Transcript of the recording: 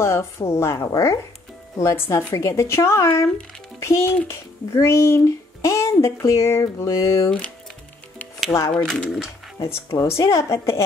Flower. Let's not forget the charm. Pink, green, and the clear blue flower bead. Let's close it up at the